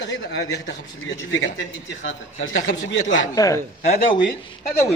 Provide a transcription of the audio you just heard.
هذه تاع 500 الفكرة. الانتخابات. تاع 500 واحد. هذا وين؟ هذا وين؟